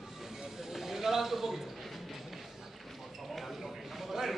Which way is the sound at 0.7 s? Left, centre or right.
Centre.